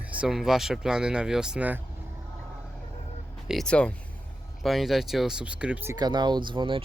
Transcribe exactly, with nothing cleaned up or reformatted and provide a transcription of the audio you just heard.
Są wasze plany na wiosnę. I co? Pamiętajcie o subskrypcji kanału, dzwoneczku.